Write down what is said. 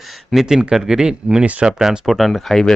Nitin Gadkari, Minister of Transport and Highways.